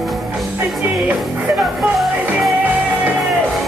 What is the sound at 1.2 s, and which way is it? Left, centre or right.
Music, centre.